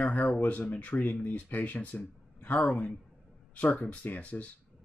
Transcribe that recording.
Heroism in treating these patients in harrowing circumstances.